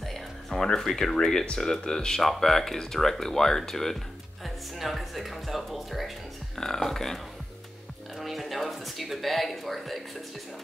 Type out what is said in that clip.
So yeah. I wonder if we could rig it so that the shop vac is directly wired to it. No, because it comes out both directions. Oh, okay. I don't even know if the stupid bag is worth it, because it's just gonna